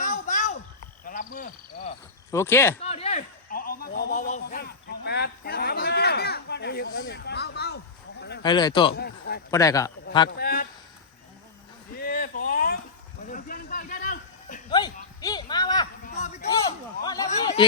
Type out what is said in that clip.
สลับมือ โอเค 8-3-5 ไปเลยโต๊ะพอได้ก็พัก 8-4-2 เฮ้ยพี่มาว่ะ อี